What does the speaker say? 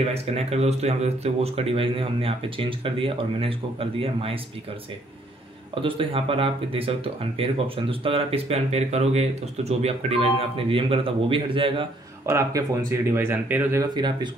Device connect कर दोस्तों यहाँ पर दोस्तों वो उसका डिवाइस ने हमने यहाँ पे चेंज कर दिया और मैंने इसको कर दिया माई स्पीकर से। और दोस्तों यहाँ पर आप देख सकते हो अनपेयर का ऑप्शन। दोस्तों अगर आप इस पर अनपेयर करोगे दोस्तों जो भी आपका डिवाइस में आपने रीनेम करा था वो भी हट जाएगा और आपके फ़ोन से ये डिवाइस अनपेयर हो जाएगा। फिर आप इसको